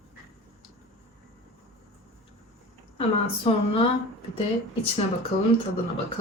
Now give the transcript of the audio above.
Hemen sonra bir de içine bakalım, tadına bakalım.